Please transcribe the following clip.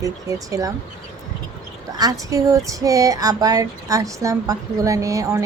দেখিয়েছিলাম। তো আজকে হচ্ছে আবার আসলাম পাখিগুলো নিয়ে। অনেক।